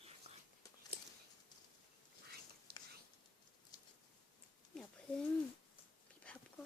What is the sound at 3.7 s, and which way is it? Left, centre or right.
Patter, centre.